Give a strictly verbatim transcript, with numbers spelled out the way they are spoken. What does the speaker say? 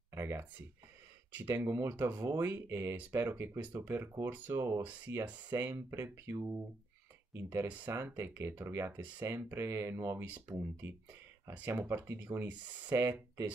Ragazzi, ci tengo molto a voi e spero che questo percorso sia sempre più interessante e che troviate sempre nuovi spunti. Eh, siamo partiti con i sette.